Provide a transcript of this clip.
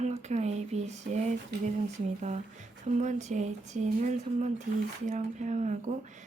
삼각형 ABC의 무게중심이다. 선분 GH는 선분 DC랑 평행하고.